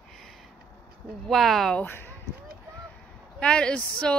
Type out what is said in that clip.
Wow. That is so